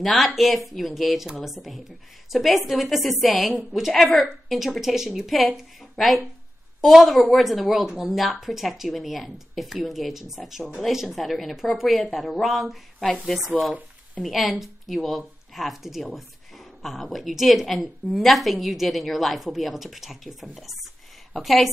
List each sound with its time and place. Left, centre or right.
0.0 s speech: centre
14.2 s speech: centre